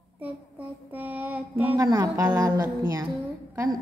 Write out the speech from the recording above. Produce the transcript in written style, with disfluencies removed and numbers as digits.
Emang kenapa lalatnya? Kan